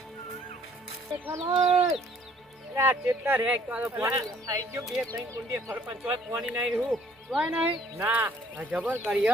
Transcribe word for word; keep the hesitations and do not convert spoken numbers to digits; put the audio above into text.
જેઠાલાલ! એટલે આ કેટલા રે એક તો આ તો પાણી આઈ ગયો બે ત્રણ કુંડીએ સરપંચ હોય, પાણી નહીં હું. તોય નહીં. ના. આ જબર કરી.